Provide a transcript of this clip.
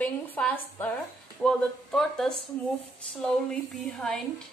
Faster while the tortoise moved slowly behind.